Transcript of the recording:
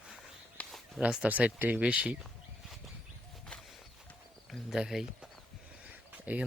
রাস্তার সাইডটাই বেশি দেখাই। এখান।